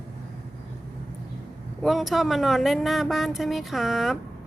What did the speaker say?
อ้วงชอบมานอนเล่นหน้าบ้านใช่ไหมครับ